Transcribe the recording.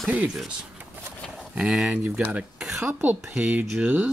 Pages. And you've got a couple pages.